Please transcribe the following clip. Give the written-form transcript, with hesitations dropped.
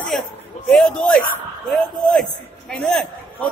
Dentro. Ganhou dois. Ganhou dois. Kainan.